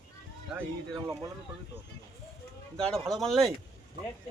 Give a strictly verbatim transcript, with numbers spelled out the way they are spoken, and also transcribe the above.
হ্যাঁ, ইট এরকম লম্বা লম্বা করবি তো, কিন্তু একটা ভালো মাল নেই।